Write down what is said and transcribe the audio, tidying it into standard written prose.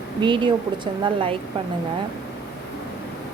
Video பிடிச்சிருந்தால் like பண்ணுங்கள்.